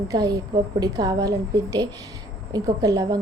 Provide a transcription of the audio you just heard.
ఇంకా ఎక్కువ పొడి కావాలనిపిస్తే ఇంకొక లవంగం.